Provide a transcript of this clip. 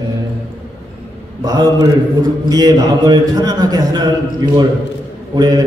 우리의 마음을 편안하게 하는 6월 올해.